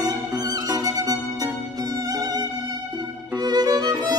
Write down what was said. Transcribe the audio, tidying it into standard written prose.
(no speech)